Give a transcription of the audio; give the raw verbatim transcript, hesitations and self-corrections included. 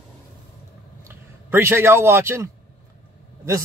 Appreciate y'all watching. This